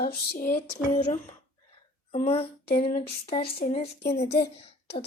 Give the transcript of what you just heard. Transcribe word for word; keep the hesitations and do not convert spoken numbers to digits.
Tavsiye etmiyorum. Ama denemek isterseniz gene de.